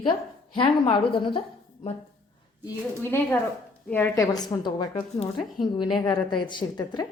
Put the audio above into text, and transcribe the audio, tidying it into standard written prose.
ಈಗ ಹೆಂಗೆ ಮಾಡೋದು ಅನ್ನೋದು. ಮತ್ತು ಈಗ vinegar 2 table spoon ತೊಗೋಬೇಕಂತ ನೋಡಿರಿ. ಹಿಂಗೆ ವಿನೆಗರ್ ತೆಗೆದು ಸಿಗ್ತೈತೆ ರೀ.